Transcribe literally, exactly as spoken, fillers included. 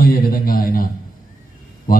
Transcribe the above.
అయ్యే విధంగా ఆయన.